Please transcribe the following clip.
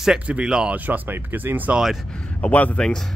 Deceptively large, trust me, because inside a wealth of things.